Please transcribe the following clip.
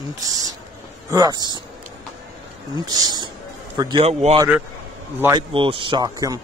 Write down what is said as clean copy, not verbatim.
Forget water, light will shock him.